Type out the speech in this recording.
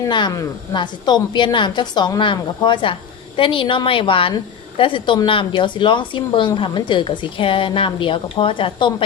น้ำน่าสิต้มเปลี่ยนน้ำจักสองน้ำก็พอจ้ะ แต่นี่หน่อไม้หวาน แต่สิต้มน้ำเดียว สิลองซิมเบิ่ง ถ้ามันจืดก็สิแค่น้ำเดียวก็พอจ้ะ ต้มไป